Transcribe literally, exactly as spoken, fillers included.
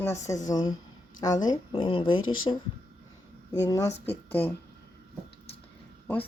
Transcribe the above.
На сезон. Але він вирішив від нас піти. Ось.